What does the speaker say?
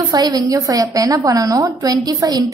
5, இங்கேயும் 5. அப்போ என்ன பண்ணணும்? 25.